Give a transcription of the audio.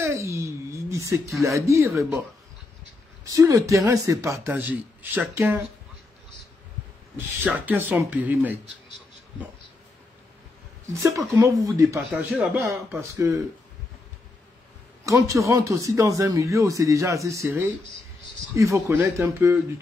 Il dit ce qu'il a à dire. Et bon. Sur le terrain, c'est partagé. Chacun son périmètre. Bon. Je ne sais pas comment vous vous départagez là-bas, hein, parce que quand tu rentres aussi dans un milieu où c'est déjà assez serré, il faut connaître un peu du